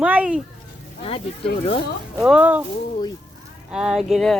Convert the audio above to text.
May. Ah, dito ro. Oh. Uy. Ah, gina.